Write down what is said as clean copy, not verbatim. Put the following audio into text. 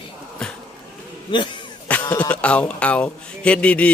เอา เฮ็ดดีๆ